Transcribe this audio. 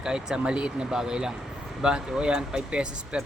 Kahit sa maliit na bagay lang. Diba? So ayan, 5 pesos per